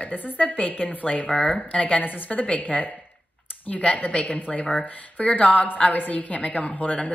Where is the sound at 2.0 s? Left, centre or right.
Left.